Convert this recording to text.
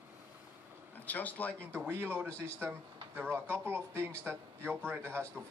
And just like in the wheel loader system, there are a couple of things that the operator has to